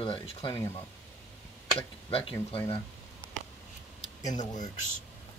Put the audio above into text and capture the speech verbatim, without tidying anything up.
That is cleaning them up. Vac- vacuum cleaner in the works.